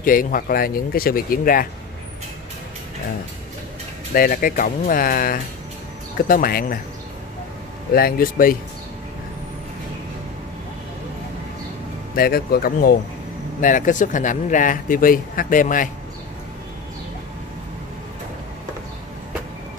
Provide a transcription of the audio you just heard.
Chuyện hoặc là những cái sự việc diễn ra. Đây là cái cổng kết nối mạng nè, LAN USB. Đây là cái cổng nguồn. Đây là kết xuất hình ảnh ra TV HDMI.